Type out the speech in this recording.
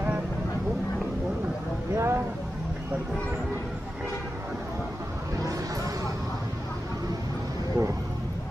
Ya. Tuh.